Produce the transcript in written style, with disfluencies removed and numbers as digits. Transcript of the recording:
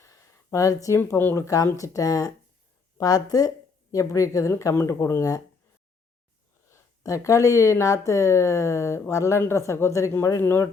வளர்ச்சியும் இப்போ உங்களுக்கு காமிச்சிட்டேன். பார்த்து எப்படி இருக்குதுன்னு கமெண்ட் கொடுங்க. தக்காளி நாற்று வரலன்ற சகோதரிக்கு மட்டும் இன்னொரு.